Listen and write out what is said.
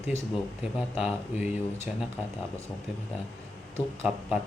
ที่ 16 เทวตาอุยโยชนคาถา บทส่งเทวดา Dukkhappattā